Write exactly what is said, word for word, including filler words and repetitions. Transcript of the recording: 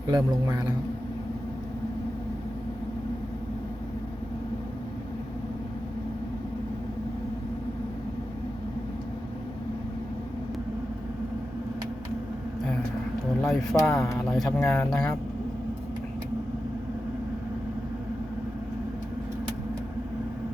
เริ่มลงมาแล้ว อ่าตัวไล่ฝ้าอะไรทำงานนะครับ